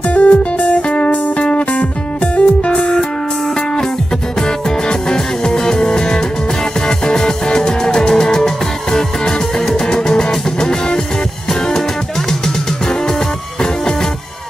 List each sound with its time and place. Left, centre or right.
0.1 s music: left; by 3.1 s centre
4.4 s music: centre